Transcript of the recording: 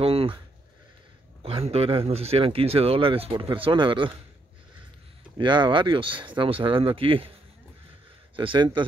Son, ¿cuánto era? No sé si eran 15 dólares por persona, ¿verdad? Ya varios, estamos hablando aquí 60,